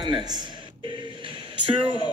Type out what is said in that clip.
On this. 2.